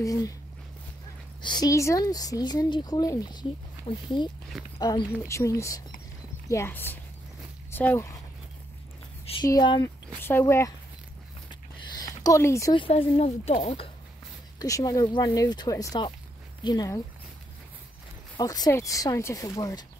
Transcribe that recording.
Season, do you call it, in heat, on heat, which means yes. So she so we're got lead. So if there's another dog, because she might go run over to it and start, you know, I'll say it's a scientific word.